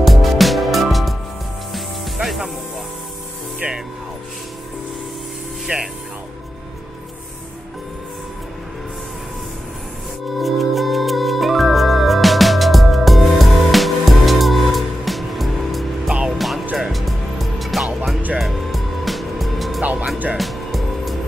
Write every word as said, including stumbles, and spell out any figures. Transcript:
第三問は鏡頭，鏡頭。豆瓣醬，豆瓣醬，豆瓣醬。